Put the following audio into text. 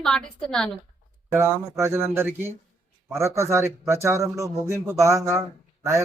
మాటిస్తున్నాను. గ్రామ ప్రజలందరికీ మరొకసారి ప్రచారంలో ముగింపు భాగంగా నా.